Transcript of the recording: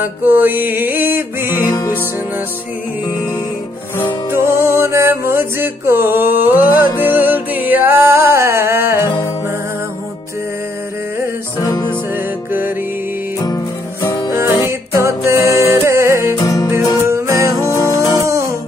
कोई भी खुश नसीब। तूने मुझको दिल दिया है, मैं हूँ तेरे सबसे करीब, नहीं तो तेरे दिल में हूँ।